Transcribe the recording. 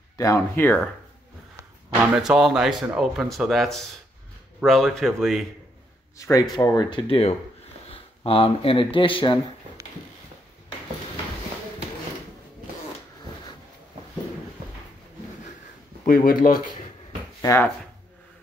Down here. It's all nice and open, so that's relatively straightforward to do. In addition, we would look at